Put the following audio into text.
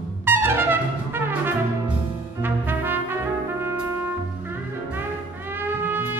(no speech)